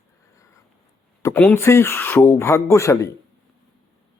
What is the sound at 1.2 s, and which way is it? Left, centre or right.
Speech, centre.